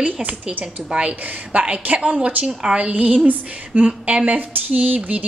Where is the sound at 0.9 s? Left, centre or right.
Right.